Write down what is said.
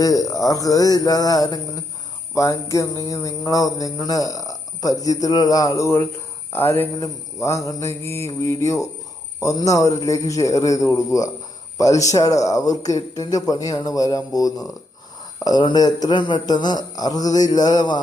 അർഹതയില്ലാതെ ആരെങ്കിലും വാങ്ങിക്കുന്നുണ്ടെങ്കിൽ നിങ്ങളോ നിങ്ങളുടെ പരിചയത്തിലുള്ള ആളുകൾ ആരെങ്കിലും വാങ്ങുന്നുണ്ടെങ്കിൽ ഈ വീഡിയോ ഒന്ന് അവരിലേക്ക് ഷെയർ ചെയ്ത് കൊടുക്കുക. പലിശ അവർക്ക് എട്ടിന്റെ പണിയാണ് വരാൻ പോകുന്നത്. അതുകൊണ്ട് എത്രയും പെട്ടെന്ന് അർഹതയില്ലാതെ.